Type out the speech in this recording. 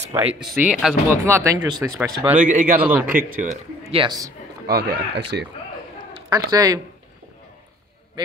Spicy as well. It's not dangerously spicy, but it got a little kick to it. Yes. Okay, I see. I'd say.